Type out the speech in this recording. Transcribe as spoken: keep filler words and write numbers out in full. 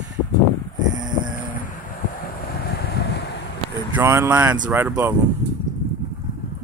And they're drawing lines right above them.